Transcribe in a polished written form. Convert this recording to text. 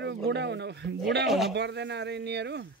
बुढा हुन पर्दैन अरे यिनीहरू।